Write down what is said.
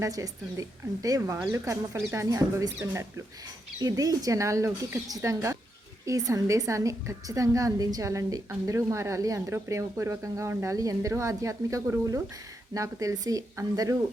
చేస్తుంది. అంటే వాళ్ళు కర్మ ఫలితాన్ని అనుభవిస్తున్నట్లు. ఇది జనాల్లోకి ఖచ్చితంగా ఈ సందేశాన్ని ఖచ్చితంగా అందించాలండి. అందరూ మారాలి, అందరూ ప్రేమపూర్వకంగా ఉండాలి. ఎందరో ఆధ్యాత్మిక గురువులు నాకు తెలిసి అందరూ.